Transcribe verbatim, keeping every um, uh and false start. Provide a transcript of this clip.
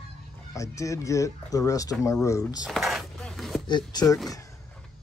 I did get the rest of my roads. It took